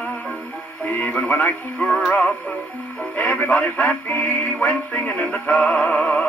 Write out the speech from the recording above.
Even when I scrub, everybody's happy when singing in the tub.